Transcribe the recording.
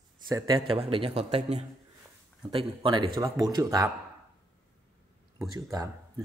Sẽ test cho bác đấy nhá, con tech nhá. Con tech này, con này để cho bác 4 triệu 8. 4 triệu 8.